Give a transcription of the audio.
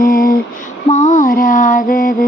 மாறாதது.